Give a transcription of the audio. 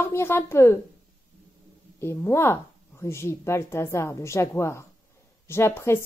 Dormir un peu. Et moi, rugit Balthazar le jaguar, j'apprécie.